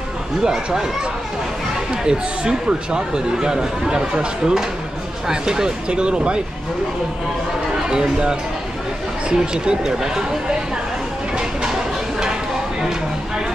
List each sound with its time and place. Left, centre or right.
2.0 s speech: right
7.7 s speech: centre